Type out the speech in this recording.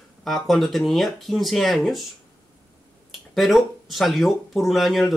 cuando tenía 15 años, pero salió por un año en el